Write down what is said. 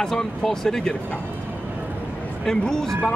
از آن فاصله گرفتند. امروز.